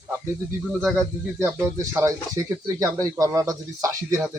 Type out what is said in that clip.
আপনি যে বিভিন্ন জায়গায় দিকে যে আপনার যে সারা, সেক্ষেত্রে কি আমরা এই করলাটা যদি চাষিদের হাতে